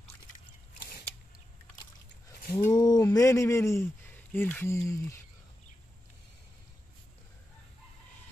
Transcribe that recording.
Oh, many, many eel fish.